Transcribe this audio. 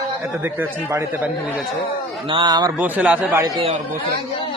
এত দেখতে পাচ্ছেন বাড়িতে বাঁধে নিয়ে যাচ্ছে। না, আমার বসেল আছে বাড়িতে, আমার বসেল।